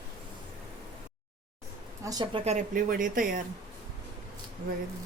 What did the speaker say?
अशा प्रकारे आपले वडे तयार. बघा.